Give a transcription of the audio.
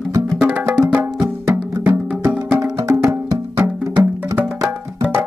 (no speech)